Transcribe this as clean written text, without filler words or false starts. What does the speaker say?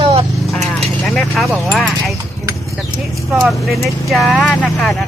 ด เห็นไหมแม่ค้าบอกว่าไอติมกะทิสดเลยนะจ๊ะนะคะนะ